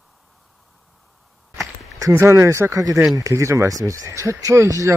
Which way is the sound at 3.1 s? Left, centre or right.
Right.